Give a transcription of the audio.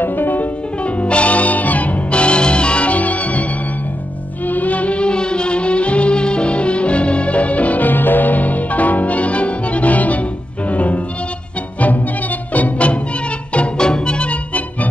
(no speech)